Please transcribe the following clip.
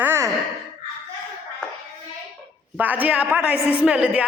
হ্যাঁ, বাজি পাঠাইছি স্মেল দিয়ে।